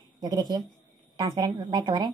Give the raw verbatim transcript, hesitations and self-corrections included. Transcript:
जो कि देखिए transparent back cover है।